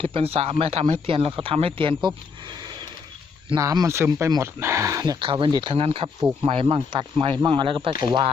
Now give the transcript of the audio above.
ที่เป็นสระไม่ทำให้เตียนแล้วก็ทำให้เตียนปุ๊บ น้ำมันซึมไปหมด เนี่ยคาเวนดิชทั้งนั้นครับปลูกใหม่มั่งตัดใหม่มั่งอะไรก็ไปก็ว่า